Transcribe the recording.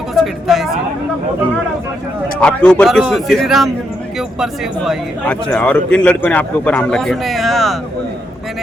को छेड़ता है इसे। आपके ऊपर किस और वो श्री राम के ऊपर से हुआ ये। अच्छा, और किन लड़कों ने आपके ऊपर हमला किया? उसने, हाँ, मैंने।